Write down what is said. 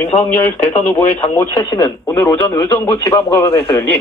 윤석열 대선 후보의 장모 최 씨는 오늘 오전 의정부 지방법원에서 열린